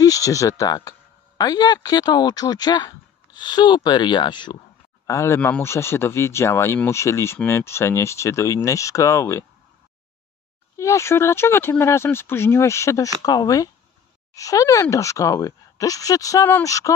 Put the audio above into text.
Oczywiście, że tak. A jakie to uczucie? Super, Jasiu. Ale mamusia się dowiedziała i musieliśmy przenieść cię do innej szkoły. Jasiu, dlaczego tym razem spóźniłeś się do szkoły? Szedłem do szkoły. Tuż przed samą szkołą.